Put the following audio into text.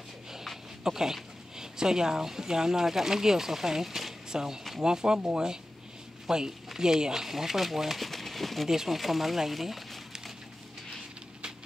Okay. So y'all know I got my gifts, okay? So one for a boy. Wait, yeah, one for a boy. And this one for my lady.